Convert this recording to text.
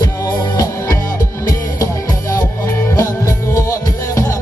เอาผักมีผักกระเดาผักกระตวงและผัก